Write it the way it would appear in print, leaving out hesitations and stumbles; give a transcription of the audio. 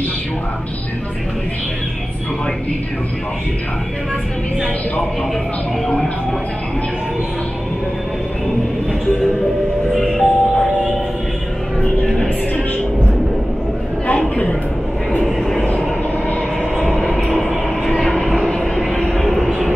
Secure app to send information. Provide details about the attack. Stop others from going towards danger. Next station, Bencoolen.